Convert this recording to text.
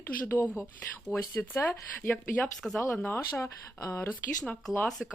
Дуже довго. Ось це, як я б сказала, наша розкішна класика.